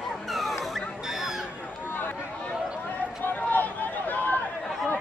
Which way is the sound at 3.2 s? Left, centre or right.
Left.